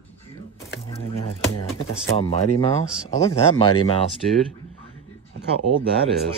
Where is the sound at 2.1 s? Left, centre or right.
Left.